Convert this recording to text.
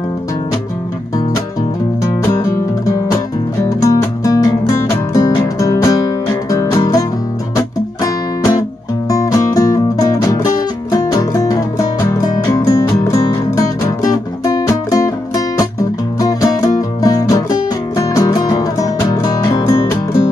(no speech)